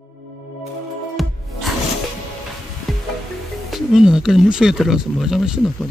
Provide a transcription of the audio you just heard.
이거는 아까 물속에 들어가서 뭐 잡으시나 보자.